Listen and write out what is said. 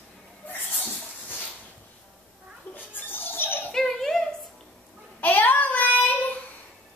There he is. Hey, Owen!